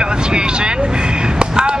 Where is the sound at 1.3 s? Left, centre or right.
Right.